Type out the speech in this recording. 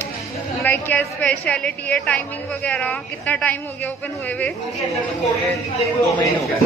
Like क्या speciality है, timing वगैरह, कितना टाइम हो गया ओपन हुए हुए? 2 महीने हो गए।